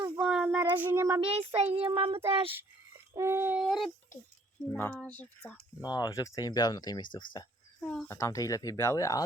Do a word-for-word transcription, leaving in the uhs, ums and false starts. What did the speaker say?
Bo na razie nie ma miejsca i nie mamy też yy, rybki No. na żywca. No, żywce nie biały na tej miejscówce. No. Na tamtej lepiej biały, a.